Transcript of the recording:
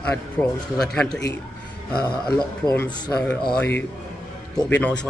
Add prawns because I tend to eat a lot of prawns, so I thought it'd be a nice